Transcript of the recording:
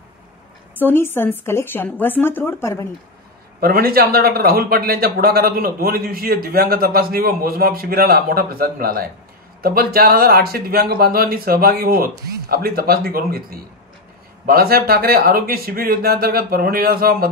Sony sons collection, Vasmat road, Parbhani. परभणीचे आमदार doctor Rahul Patil यांच्या पुढाकारातून 2 दिवसीय दिव्यांग तपासणी व मोजमाप शिबिराला मोठा प्रतिसाद मिळाला आहे. तब्बल 4800 दिव्यांग बांधवांनी सहभागी होत आपली तपासणी करून घेतली. बाळासाहेब ठाकरे आरोग्य शिबिर योजनेअंतर्गत परभणी विधानसभा.